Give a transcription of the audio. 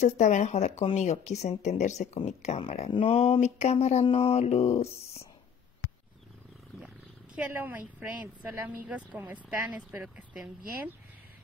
Estaba enojada conmigo, quiso entenderse con mi cámara. No, mi cámara no, Luz. Ya. Hello, my friends. Hola amigos, ¿cómo están? Espero que estén bien.